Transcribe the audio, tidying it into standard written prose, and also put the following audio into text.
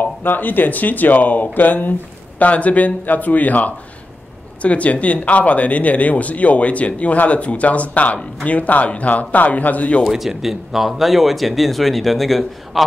那1.79跟当然这边要注意哈，这个检定阿尔法等于0.05是右为检，因为它的主张是大于，因为大于它，大于它就是右为检定啊。那右为检定，所以你的那个阿。